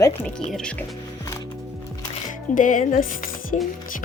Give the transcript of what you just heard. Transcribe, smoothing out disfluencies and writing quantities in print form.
Давайте м'які іграшки. Де нас?